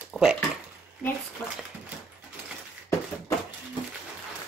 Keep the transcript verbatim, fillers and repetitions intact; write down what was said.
Quick. Nesquik.